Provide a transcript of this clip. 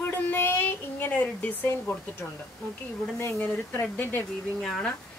ഇവിടുന്നേ ഇങ്ങനെ ഒരു ഡിസൈൻ കൊടുത്തിട്ടുണ്ട്. നോക്കി, ഇവിടുന്ന് ഇങ്ങനെ ഒരു ത്രെഡിന്റെ വീവിങ് ആണ്.